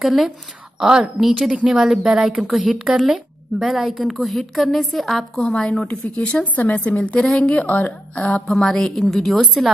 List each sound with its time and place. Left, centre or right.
0.0 s a woman's voice: centre
0.7 s a woman's voice: centre
1.2 s a woman's voice: centre
1.5 s speech: centre
1.8 s a woman's voice: centre
5.4 s a woman's voice: centre
5.9 s a woman's voice: left
7.2 s a woman's voice: centre
7.4 s a woman's voice: left
8.5 s a woman's voice: centre